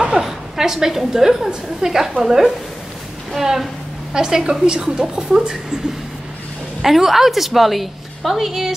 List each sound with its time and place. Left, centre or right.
0.0 s a woman's voice: centre
6.8 s a woman's voice: centre